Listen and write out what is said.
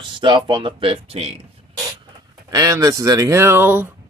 Stuff on the 15th. And this is Eddie Hill.